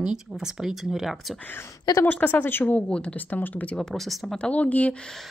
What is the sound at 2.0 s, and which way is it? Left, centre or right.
Speech, left.